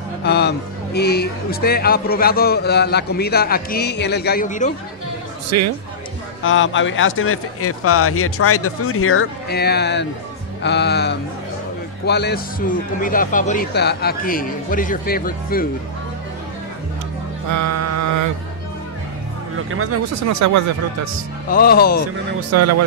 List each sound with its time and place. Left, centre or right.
0.2 s speech: left
5.5 s a man's voice: right
6.4 s speech: left
17.5 s music: right
19.7 s speech: right
21.5 s speech: left
22.5 s a man's voice: right